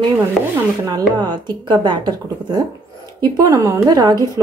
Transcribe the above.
வந்து நமக்கு நல்லா திக்காக பேட்டர் கொடுக்குது. இப்போது நம்ம வந்து ராகி.